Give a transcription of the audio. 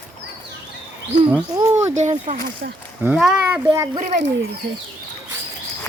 ও দেখেন পাহাড়টা। হ্যাঁ? ব্যাগ ঘুরে বাইরে নিয়ে গেছে।